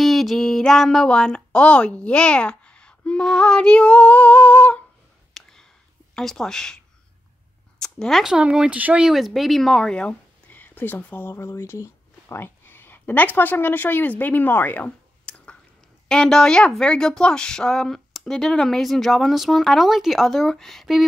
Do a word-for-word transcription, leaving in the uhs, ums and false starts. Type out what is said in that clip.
Luigi number one. Oh yeah, Mario. Nice plush. The next one I'm going to show you is Baby Mario. Please don't fall over, Luigi. Bye. The next plush I'm going to show you is Baby Mario. And, uh, yeah, very good plush. Um, they did an amazing job on this one. I don't like the other Baby